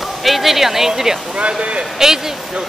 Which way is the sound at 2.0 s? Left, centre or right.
Centre.